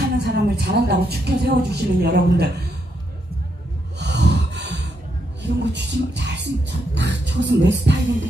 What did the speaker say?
하는 사람을 잘한다고 추켜 세워주시는 여러분들, 이런 거 주지 마. 저것은 내 스타일인데.